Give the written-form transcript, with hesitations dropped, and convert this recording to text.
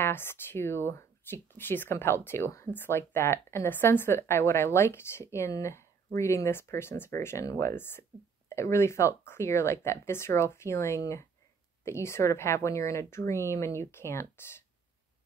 Has to, she's compelled to. It's like that. And the sense that what I liked in reading this person's version was it really felt clear, like that visceral feeling that you sort of have when you're in a dream and you can't